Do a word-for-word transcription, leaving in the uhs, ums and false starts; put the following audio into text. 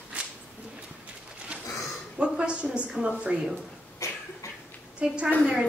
What questions come up for you? Take time there.